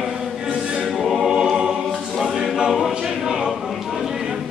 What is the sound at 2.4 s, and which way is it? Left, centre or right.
Choir, centre.